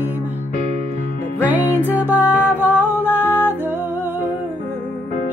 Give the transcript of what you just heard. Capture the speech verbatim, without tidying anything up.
That reigns above all others.